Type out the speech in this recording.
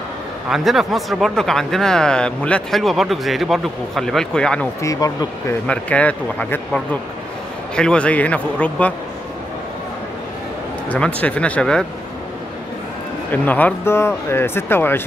عندنا في مصر برضك عندنا مولات حلوة برضك زي دي برضك، وخلي بالكم يعني، وفي برضك ماركات وحاجات برضك حلوة زي هنا في أوروبا زي ما أنتم شايفين يا شباب. النهارده 26.